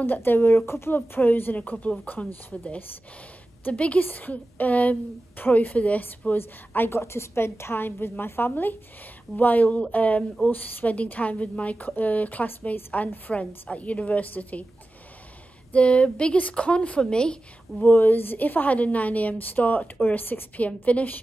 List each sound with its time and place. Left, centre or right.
0.0 s a woman's voice: left
0.9 s a woman's voice: left
3.7 s a woman's voice: left
6.3 s a woman's voice: left
7.0 s a woman's voice: left
15.7 s speech: left
17.8 s a woman's voice: left
20.6 s a woman's voice: left